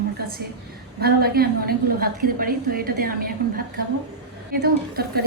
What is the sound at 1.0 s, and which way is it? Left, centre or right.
A woman's voice, right.